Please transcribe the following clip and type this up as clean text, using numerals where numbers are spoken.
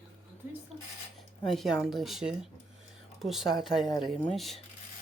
Ay, yandı ışığı. Bu saat ayarıymış.